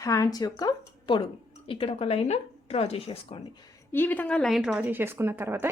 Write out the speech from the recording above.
Hands యొక్క పొడవు. ఇక్కడ ఒక లైన్ డ్రా చేసేసుకోండి. ఈ విధంగా లైన్ డ్రా చేసేసుకున్న తర్వాత.